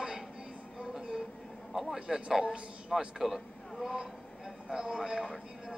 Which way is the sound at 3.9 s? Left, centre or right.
Centre.